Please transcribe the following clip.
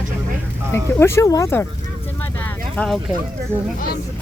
Thank you. Where's your water? It's in my bag. Ah, okay.